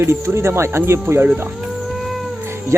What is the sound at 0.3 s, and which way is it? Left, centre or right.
Speech, right.